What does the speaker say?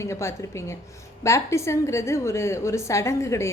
நீங்கள் பார்த்துருப்பீங்க. பேப்டிசங்கிறது ஒரு சடங்கு கிடையாது.